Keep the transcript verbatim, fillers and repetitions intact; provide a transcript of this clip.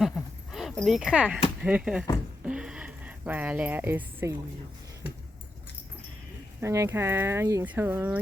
สวัสดีค่ะ มาแล้ว เอส ซี ว่าไงคะ หญิงเชย